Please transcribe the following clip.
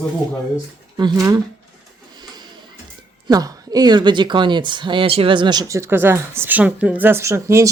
Za długa jest. No i już będzie koniec. A ja się wezmę szybciutko za sprzątnięcie.